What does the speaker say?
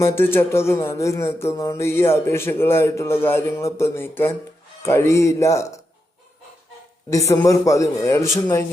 മറ്റു ചട്ടമൊക്കെ നിലനിൽക്കുന്നതുകൊണ്ട് ഈ അപേക്ഷകളായിട്ടുള്ള കാര്യങ്ങളിപ്പോൾ നീക്കാൻ കഴിയില്ല. ഡിസംബർ 13 ഇലക്ഷൻ കഴിഞ്ഞ.